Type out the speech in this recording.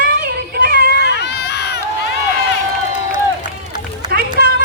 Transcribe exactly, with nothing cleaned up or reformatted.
இருக்கு. கண்காண.